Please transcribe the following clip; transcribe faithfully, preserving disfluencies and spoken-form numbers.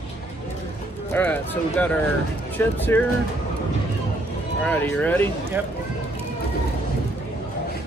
All right, so we got our chips here. All right, are you ready? Yep.